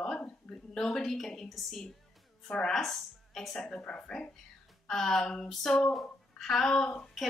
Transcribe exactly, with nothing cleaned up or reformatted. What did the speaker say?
Nobody can intercede for us except the Prophet. Um, so how can